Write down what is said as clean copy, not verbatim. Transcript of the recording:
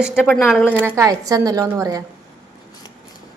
ഇഷ്ടപ്പെടുന്ന ആളുകൾ ഇങ്ങനെ അയച്ചെന്നല്ലോ എന്ന് പറയാം.